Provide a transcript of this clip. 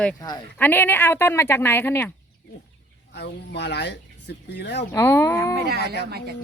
ใช่ อันนี้นี่เอาต้นมาจากไหนคะเนี่ย เอามาหลายสิบปีแล้ว อ๋อ ไม่ได้แล้วมาจาก